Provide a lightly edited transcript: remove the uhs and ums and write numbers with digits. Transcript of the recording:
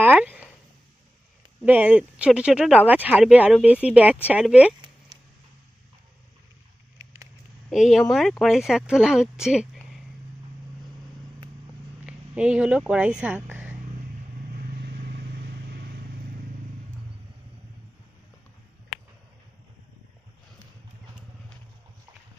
আর ছোট ছোট ডগা ছাড়বে, আরও বেশি ব্যাচ ছাড়বে। এই আমার কড়াই শাক তোলা হচ্ছে। এই হলো কড়াই শাক।